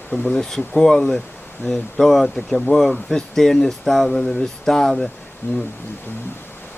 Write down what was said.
То були соколи, то таке, бо фестини ставили, вистави. Ну, то.